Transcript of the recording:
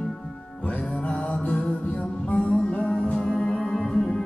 When I give you my love.